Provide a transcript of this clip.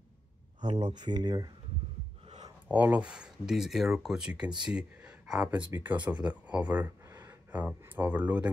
Unlock failure. All of these error codes you can see happens because of the overloading.